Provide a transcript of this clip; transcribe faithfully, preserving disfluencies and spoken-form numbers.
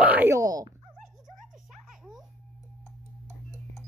Vile! All right, you don't have to shout at me.